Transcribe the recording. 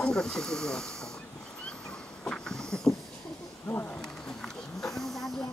Skocz się wiewióreczko.